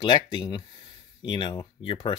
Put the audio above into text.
neglecting, you know, your